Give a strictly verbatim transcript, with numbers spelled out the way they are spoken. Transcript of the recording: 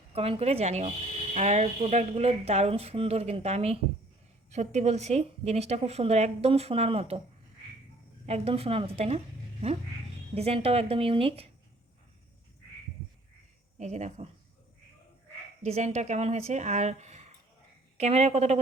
Comment করে জানিও। আর প্রোডাক্টগুলো দারুণ সুন্দর কিন্তু, আমি সত্যি বলছি জিনিসটা খুব সুন্দর, একদম সোনার মতো, একদম সোনার মতো, তাই না? হ্যাঁ, ডিজাইনটাও একদম ইউনিক। এই যে দেখো ডিজাইনটা কেমন হয়েছে, আর ক্যামেরা কতটা।